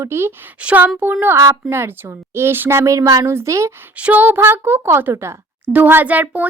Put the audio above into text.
সম্পূর্ণ আপনার জন্য। এস নামের মানুষদের সৌভাগ্য কতটা? 2025।